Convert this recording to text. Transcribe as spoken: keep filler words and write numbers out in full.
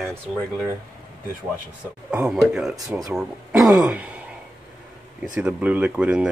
And some regular dishwashing soap. Oh my god, it smells horrible. You can see the blue liquid in there.